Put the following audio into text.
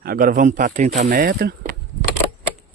Agora vamos para 30 metros.